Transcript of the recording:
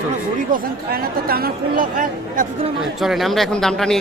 চলেন আমরা এখন দামটা নিয়ে।